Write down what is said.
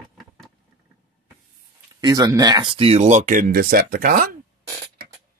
He's a nasty looking Decepticon.